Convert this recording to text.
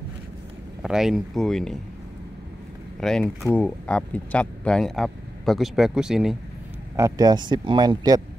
Rainbow ini. Rainbow api cat banyak, bagus-bagus ini. Ada Shipman Dead.